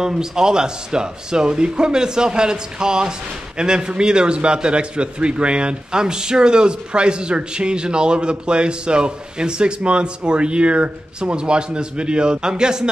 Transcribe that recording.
All that stuff. So the equipment itself had its cost. And then for me, there was about that extra 3 grand. I'm sure those prices are changing all over the place. So in 6 months or a year, someone's watching this video, I'm guessing.